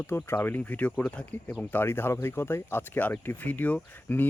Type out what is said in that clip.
Travelling video করে থাকি এবং তারই ধারাবাহিকতায় আজকে আরেকটি ভিডিও নিয়ে।